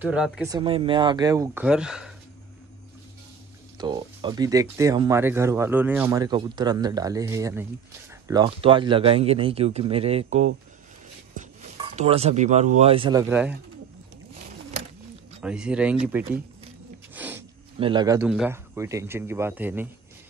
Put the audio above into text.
तो रात के समय मैं आ गया हूँ घर। तो अभी देखते हैं हमारे घर वालों ने हमारे कबूतर अंदर डाले हैं या नहीं। लॉक तो आज लगाएंगे नहीं क्योंकि मेरे को थोड़ा सा बीमार हुआ ऐसा लग रहा है। ऐसी रहेंगी पेटी, मैं लगा दूंगा, कोई टेंशन की बात है नहीं।